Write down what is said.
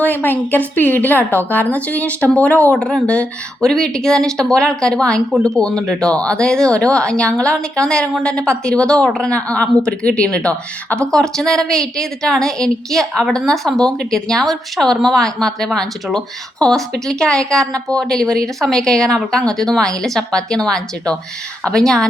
ഭയങ്കര സ്പീഡിലാട്ടോ. കാരണം എന്ന് വെച്ച് കഴിഞ്ഞാൽ ഇഷ്ടംപോലെ ഓർഡർ ഉണ്ട്. ഒരു വീട്ടിലേക്ക് തന്നെ ഇഷ്ടംപോലെ ആൾക്കാർ വാങ്ങിക്കൊണ്ട് പോകുന്നുണ്ട് കേട്ടോ. അതായത് ഓരോ ഞങ്ങൾ നിൽക്കണ നേരം കൊണ്ട് തന്നെ 10-20 ഓർഡർ മൂപ്പർക്ക് കിട്ടിയിട്ടുണ്ട് കേട്ടോ. അപ്പോൾ കുറച്ച് നേരം വെയിറ്റ് ചെയ്തിട്ടാണ് എനിക്ക് അവിടെ നിന്ന് സംഭവം കിട്ടിയത്. ഞാൻ ഒരു ഷവർമ്മ മാത്രമേ വാങ്ങിച്ചിട്ടുള്ളൂ. ഹോസ്പിറ്റലിലേക്ക് ആയ കാരണം അപ്പോൾ ഡെലിവറിയുടെ സമയമൊക്കെ ആയ കാരണം അവൾക്ക് അങ്ങനത്തെ ഒന്നും വാങ്ങിയില്ല, ചപ്പാത്തിയാണ് വാങ്ങിച്ചിട്ടോ. അപ്പം ഞാൻ.